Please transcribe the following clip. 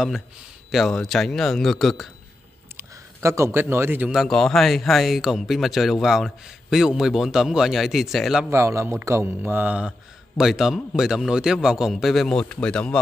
Âm này, kiểu tránh ngược cực. Các cổng kết nối thì chúng ta có hai cổng pin mặt trời đầu vào này. Ví dụ 14 tấm của anh ấy thì sẽ lắp vào là một cổng 7 tấm, 7 tấm nối tiếp vào cổng PV1, 7 tấm vào.